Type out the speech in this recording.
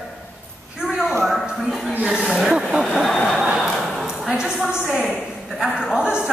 Here we all are, 23 years later. I just want to say that after all this